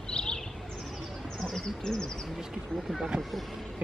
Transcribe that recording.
What does he do? He just keeps walking back and forth.